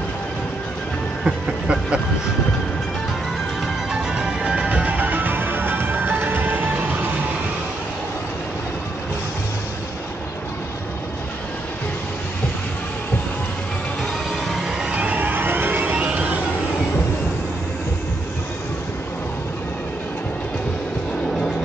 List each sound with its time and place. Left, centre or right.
1.2 s a sound: centre
3.9 s music: centre
4.6 s music: right
14.8 s vehicle: centre
15.2 s vehicle: right
16.0 s music: right